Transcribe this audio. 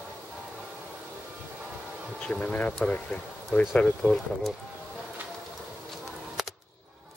La chimenea para que por ahí sale todo el calor.